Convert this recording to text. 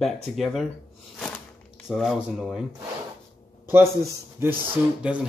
Back together. So that was annoying. Plus this suit doesn't